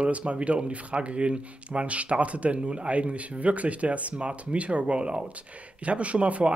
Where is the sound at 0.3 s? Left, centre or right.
Right.